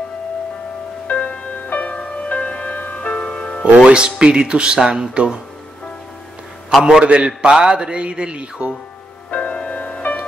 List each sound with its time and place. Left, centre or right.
1.0 s music: left
3.3 s music: centre
3.7 s a man's voice: right
4.7 s speech: centre
5.1 s a man's voice: right
6.8 s a man's voice: right
9.3 s music: left